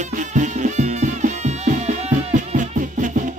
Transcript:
(no speech)